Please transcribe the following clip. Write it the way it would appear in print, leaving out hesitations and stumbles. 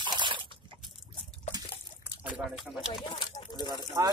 అది పడేసాను.